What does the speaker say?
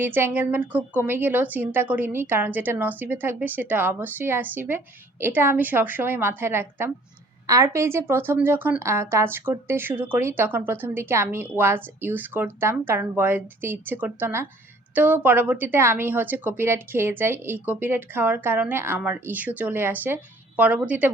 Reach engagement খুব কমে গেলেও চিন্তা করিনি, কারণ যেটা নসিবে থাকবে সেটা অবশ্যই আসিবে, এটা আমি সবসময় মাথায় রাখতাম। আর পেজে প্রথম যখন কাজ করতে শুরু করি তখন প্রথম দিকে আমি ওয়াচ ইউজ করতাম, কারণ ভয়েস দিতে ইচ্ছে করতো না। তো পরবর্তীতে আমি হচ্ছে কপিরাইট খেয়ে যাই। এই কপিরাইট খাওয়ার কারণে আমার ইস্যু চলে আসে। পরবর্তীতে।